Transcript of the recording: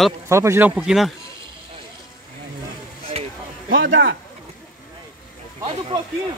Fala pra girar um pouquinho lá. Roda! Roda um pouquinho.